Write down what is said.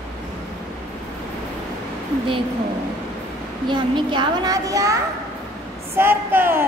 देखो ये हमने क्या बना दिया, सर्कल।